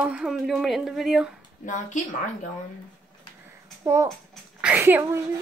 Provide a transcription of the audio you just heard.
Do you want me to end the video? No, keep mine going. Well, I can't believe.